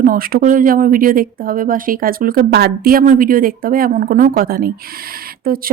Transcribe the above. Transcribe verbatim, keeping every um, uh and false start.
নষ্ট করে যে আমার ভিডিও দেখতে হবে বা সেই কাজগুলোকে বাদ দিয়ে আমার ভিডিও দেখতে হবে এমন কোনো কথা নেই। তো।